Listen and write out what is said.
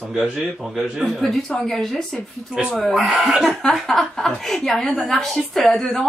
Engagé, pas engagé? Pas du tout engagé, c'est plutôt... Il n'y a rien d'anarchiste là-dedans.